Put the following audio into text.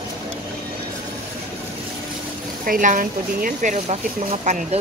Kailangan ko din yan, pero bakit mga pando?